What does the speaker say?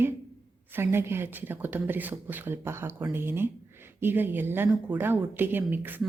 ಸಣ್ಣಗೆ ಹಚ್ಚಿದ ಕೊತ್ತಂಬರಿ ಸೊಪ್ಪು ಸ್ವಲ್ಪ ಹಾಕ್ಕೊಂಡಿದ್ದೀನಿ. ಈಗ ಎಲ್ಲನೂ ಕೂಡ ಒಟ್ಟಿಗೆ ಮಿಕ್ಸ್.